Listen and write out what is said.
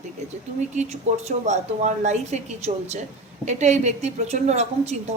দিকে, যে তুমি কি করছো বা তোমার লাইফে কি চলছে, এটা এই ব্যক্তি প্রচণ্ড রকম চিন্তা।